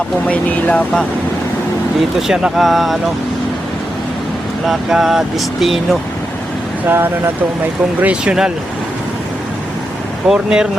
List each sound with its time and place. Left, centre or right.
0.3 s speech: centre
2.1 s speech: centre
4.6 s speech: centre
6.8 s speech: right
8.0 s speech: centre
10.2 s speech: centre